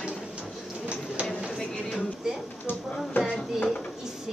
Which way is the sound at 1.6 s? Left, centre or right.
Centre.